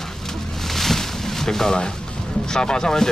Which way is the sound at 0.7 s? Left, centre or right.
Centre.